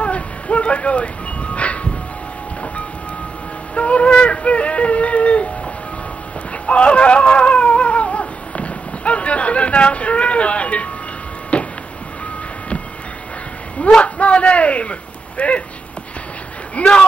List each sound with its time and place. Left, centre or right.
0.0 s music: left
3.7 s a sound: left
6.6 s cat: left
11.5 s a sound: left
13.7 s a man's voice: left
16.7 s speech: left